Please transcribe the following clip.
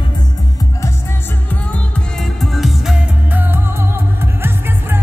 Aš nežinau, kaip bus vėliau. Viskas.